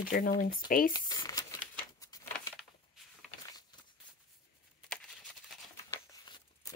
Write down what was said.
Journaling space.